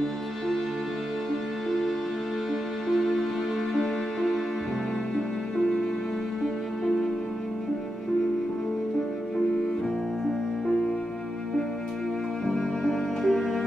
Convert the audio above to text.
(no speech)